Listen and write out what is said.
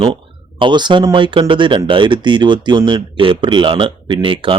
അവസാനമായി കണ്ടത് 2021 ഏപ്രിലാണ്. പിന്നെ.